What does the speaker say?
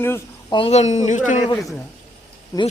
News, অন্য news channel পাঠাইছি না। নিউজ।